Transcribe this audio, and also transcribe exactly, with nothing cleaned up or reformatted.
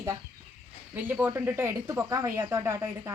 ഇതാ വലിയ പോട്ടുണ്ട് കേട്ടോ, എടുത്തു പൊക്കാൻ വയ്യാത്തോട്ടാട്ടോ ഇത്.